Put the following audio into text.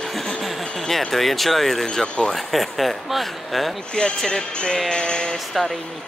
Niente, perché non ce l'avete in Giappone. Ma Eh? Mi piacerebbe stare in